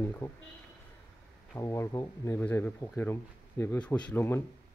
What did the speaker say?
बेखौ हाफ वालखौ नैबे जाहैबाय पकेट रुम, बेबो ससेल'मोन।